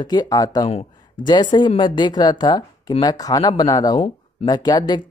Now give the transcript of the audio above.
के आता हूँ। जैसे ही मैं देख रहा था कि मैं खाना बना रहा हूँ, मैं क्या देख।